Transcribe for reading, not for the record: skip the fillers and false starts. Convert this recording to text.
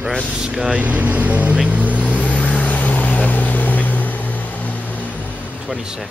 Red sky in the morning. 22nd.